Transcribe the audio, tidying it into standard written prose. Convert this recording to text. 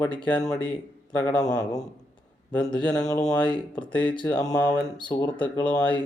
പഠിക്കാൻ മടി പ്രകടമാകും. ബന്ധുജനങ്ങളുമായി, പ്രത്യേകിച്ച് അമ്മാവൻ, സുഹൃത്തുക്കളുമായി.